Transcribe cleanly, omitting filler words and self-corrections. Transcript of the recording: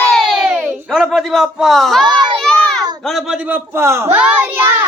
Ganpati Bappa, Ganpati Bappa.